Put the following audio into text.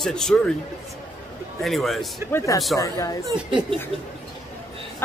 Said Shuri. Anyways, with that said, guys.